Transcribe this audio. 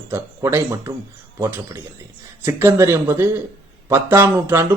கொடை மற்றும் போற்றப்படுகிறது. சிக்கந்தர் என்பது 10ஆம் நூற்றாண்டு.